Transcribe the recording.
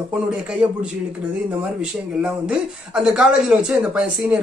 பொண்ணுடைய கையை பிடிச்சி இழுக்கிறது, இந்த மாதிரி விஷயங்கள்லாம் வந்து அந்த காலேஜில் வச்சு இந்த பையன் சீனியர்.